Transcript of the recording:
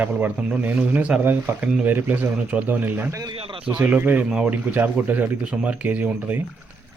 చేపలు పడుతుండ్రు. నేను సరదాగా పక్కన వేరే ప్లేస్ ఏమైనా చూద్దామని వెళ్ళాను. చూసేలోపే మా వాడు ఇంకో చేప కొట్టేసాడు. ఇది సుమారు కేజీ ఉంటుంది.